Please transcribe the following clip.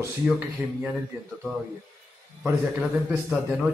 Rocío que gemía en el viento todavía. Parecía que la tempestad de anoche.